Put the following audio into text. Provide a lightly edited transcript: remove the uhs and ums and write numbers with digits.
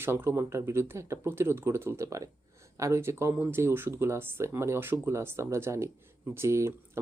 সংক্রমণটার বিরুদ্ধে একটা প্রতিরোধ গড়ে তুলতে পারে। আর ওই যে কমন যে ওষুধগুলো আসছে, মানে অসুখগুলো আসছে, আমরা জানি যে।